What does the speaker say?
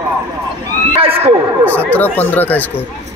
का स्कोर 17-15 का स्कोर।